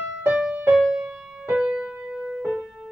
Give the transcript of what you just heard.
(no speech)